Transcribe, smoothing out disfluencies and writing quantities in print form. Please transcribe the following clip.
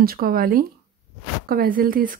ఉంచుకోవాలి. ఒక వెజిల్ తీసుకు.